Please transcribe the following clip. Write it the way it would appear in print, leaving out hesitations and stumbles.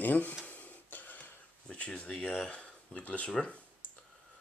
In, which is the glycerin.